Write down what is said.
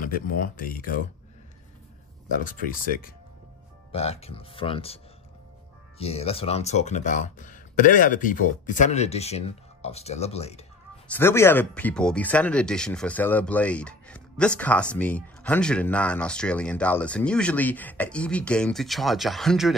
A bit more. There you go. That looks pretty sick. Back and front. Yeah, that's what I'm talking about. But there we have it, people. The standard edition of Stellar Blade. So there we have it, people. The standard edition for Stellar Blade. This cost me 109 Australian dollars, and usually at EB Games they charge 100.